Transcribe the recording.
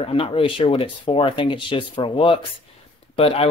I'm not really sure what it's for. I think it's just for looks. But I